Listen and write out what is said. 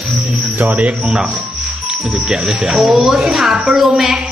จอเด็กของเรา ไม่ถือแกะจะเสีย โอ้15 Pro Max.